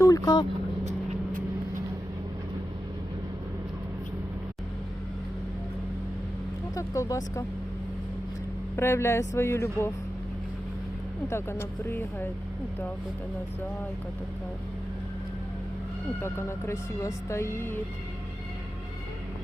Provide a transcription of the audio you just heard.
Тулька. Вот так колбаска проявляет свою любовь. Вот так она прыгает. Вот так вот она зайка такая. Вот так она красиво стоит.